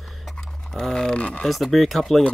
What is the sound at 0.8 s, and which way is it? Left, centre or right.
Speech, centre.